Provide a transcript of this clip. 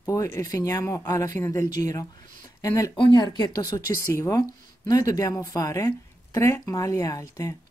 Poi finiamo alla fine del giro e nel ogni archetto successivo noi dobbiamo fare 3 maglie alte.